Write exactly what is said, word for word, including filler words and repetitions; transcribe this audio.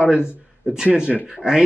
Attention. I ain't.